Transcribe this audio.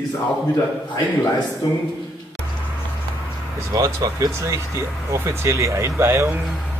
Ist auch wieder Eigenleistung. Es war zwar kürzlich die offizielle Einweihung.